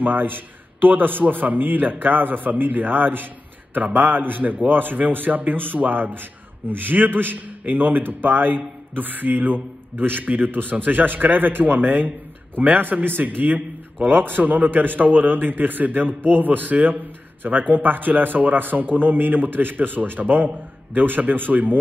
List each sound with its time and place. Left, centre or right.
0.0 s a man's voice: right
13.2 s a man's voice: right
14.0 s a man's voice: right